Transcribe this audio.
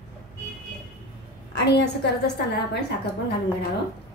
आणि असं करत असताना आपण साखर पण घालून घेणार आहोत.